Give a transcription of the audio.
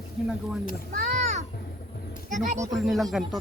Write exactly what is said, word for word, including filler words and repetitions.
Ginagawa nila. Ma! Pinuputol nilang ganito.